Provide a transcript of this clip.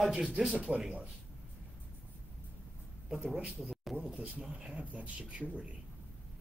Just disciplining us. But the rest of the world does not have that security.